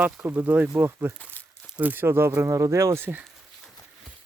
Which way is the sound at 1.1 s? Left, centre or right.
Left.